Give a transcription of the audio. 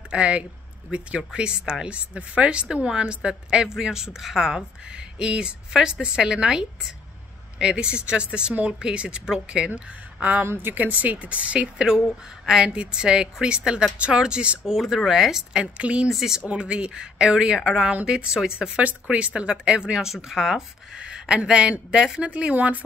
With your crystals, the first ones that everyone should have is first the selenite. This is just a small piece, it's broken. You can see it, it's see-through, and it's a crystal that charges all the rest and cleanses all the area around it. So it's the first crystal that everyone should have. And then definitely one for